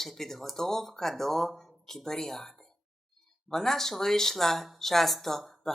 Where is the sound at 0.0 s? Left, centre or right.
Centre.